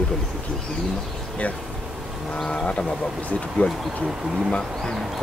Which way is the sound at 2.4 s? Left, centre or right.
Left.